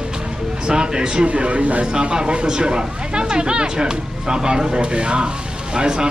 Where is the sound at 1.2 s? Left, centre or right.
Right.